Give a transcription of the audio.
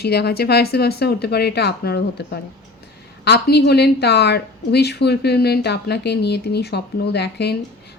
দেখাচ্ছে। Vice versa হতে পারে, এটা আপনারও হতে পারে। আপনি হলেন তার উইশ ফুলফিলমেন্ট, আপনাকে নিয়ে তিনি স্বপ্ন দেখেন।